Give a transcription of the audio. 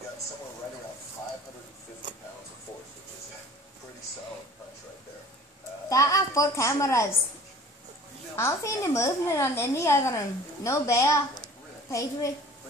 Got somewhere right around 550 pounds of force, which is a pretty solid punch right there. That are four cameras. I don't see any movement on any of them. No bear. Patrick.